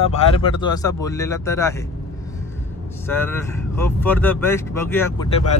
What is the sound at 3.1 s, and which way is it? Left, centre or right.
Speech, centre.